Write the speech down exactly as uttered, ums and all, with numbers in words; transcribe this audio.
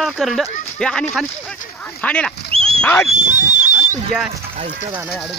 करड हे हानी हानी हानीला हाण. तुझ्या. आईच्या.